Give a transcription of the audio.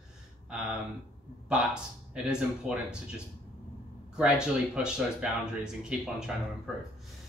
But it is important to just gradually push those boundaries and keep on trying to improve.